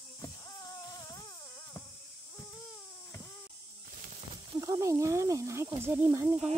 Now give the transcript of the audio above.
Mình có mẹ nhá, mẹ lái của dê đi bán mình có.